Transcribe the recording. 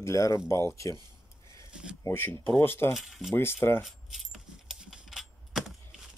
Для рыбалки. Очень просто, быстро.